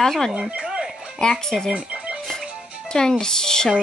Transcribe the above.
That was on accident. Trying to show.